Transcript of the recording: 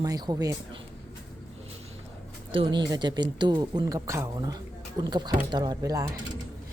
ไมโครเวฟ ตู้นี้ก็จะเป็นตู้อุ่นกับข้าวเนาะ อุ่นกับข้าวตลอดเวลา